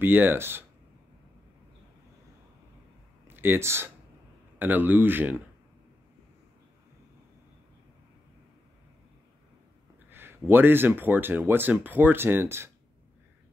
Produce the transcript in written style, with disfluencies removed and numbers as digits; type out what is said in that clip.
BS. It's an illusion. What is important? What's important